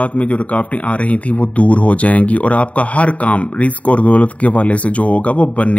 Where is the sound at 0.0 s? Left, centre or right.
Left.